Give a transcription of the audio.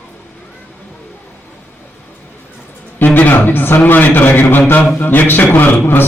ಇಂದಿನ ಸನ್ಮಾನಿತರಾಗಿರುವಂತಹ ಯಕ್ಷಕುರಲ್.